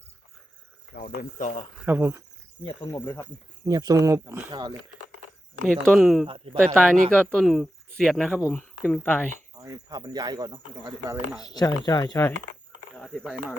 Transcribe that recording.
เราเดินต่อ ครับผม เงียบสงบเลยครับ เงียบสงบ ธรรมชาติเลย นี่ต้น อธิบาย ตายๆนี่ก็ต้นเสียดนะครับผมที่มันตาย เอาให้ภาพบรรยายก่อนเนาะไม่ต้องอธิบายอะไรมาก ใช่ใช่ใช่ อธิบายมาก